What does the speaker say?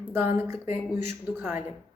Dağınıklık ve uyuşukluk hali.